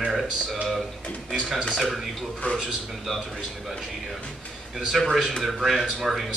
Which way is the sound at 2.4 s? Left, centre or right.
Left.